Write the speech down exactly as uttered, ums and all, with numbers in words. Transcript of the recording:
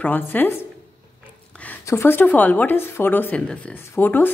Process. So first of all, what is photosynthesis? Photosynthesis.